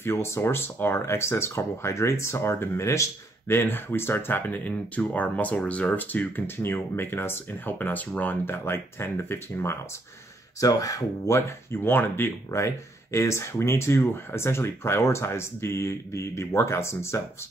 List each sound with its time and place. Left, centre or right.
0.0 s speech: left
10.6 s speech: left
12.4 s speech: left